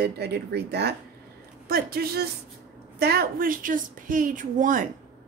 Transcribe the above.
I did read that. But there's just, that was just page one.